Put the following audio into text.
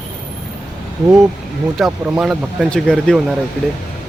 खूप मोठ्या प्रमाणात भक्तांची गर्दी होणार आहे इकडे.